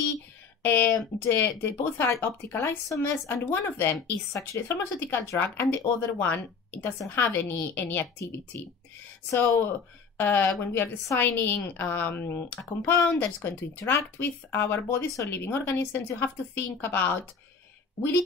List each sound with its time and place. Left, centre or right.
0.6 s speech: left
9.3 s speech: left
10.1 s speech: left
15.0 s speech: left
15.3 s speech: left